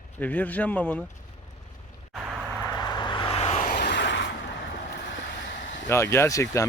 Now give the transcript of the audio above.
Vereceğim mamanı. Ya gerçekten.